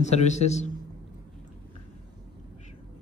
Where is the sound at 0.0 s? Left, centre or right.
Left.